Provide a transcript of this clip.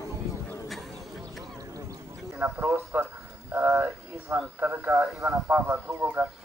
Na prostor izvan trga Ivana Pavla II.